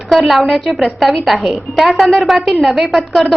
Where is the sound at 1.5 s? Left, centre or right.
Centre.